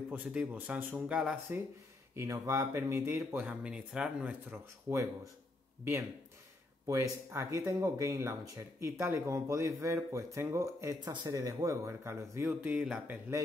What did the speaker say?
Dispositivo Samsung Galaxy y nos va a permitir pues administrar nuestros juegos. Bien, pues aquí tengo Game Launcher y tal y como podéis ver, pues tengo esta serie de juegos, el Call of Duty, la Apex.